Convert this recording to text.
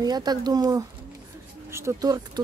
Я так думаю, что торг тут.